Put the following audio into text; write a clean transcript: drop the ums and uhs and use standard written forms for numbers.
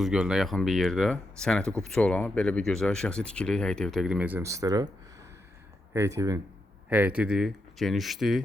Gölünə yaxın bir yerdə sənəti kupçu olan belə bir gözəl şəxsi tikili həyət evi təqdim edəcəm sizlərə. Həyət evin həyətidir, genişdir.